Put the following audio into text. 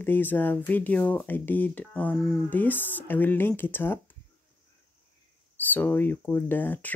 There's a video I did on this. I will link it up so you could try.